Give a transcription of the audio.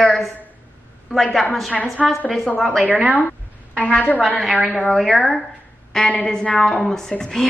There's like that much time has passed, but it's a lot later now. I had to run an errand earlier and it is now almost 6 p.m.